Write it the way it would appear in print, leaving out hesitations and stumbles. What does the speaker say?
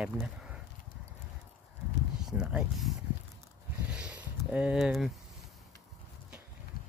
Bilen. It's nice.